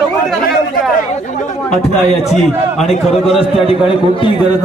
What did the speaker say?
18 याची आणि खरोखरच त्या ठिकाणी कोणतीही गरज.